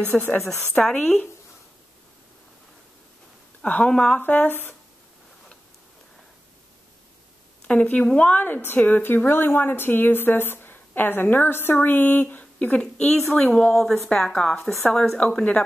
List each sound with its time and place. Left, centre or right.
0.2 s a woman's voice: left
0.9 s a woman's voice: centre
3.6 s a woman's voice: centre
4.3 s a woman's voice: left
7.6 s a woman's voice: centre